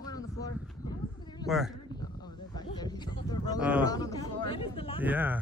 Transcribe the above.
On the floor. Where? Oh, they're back there. They're rolling around on the floor. Yeah.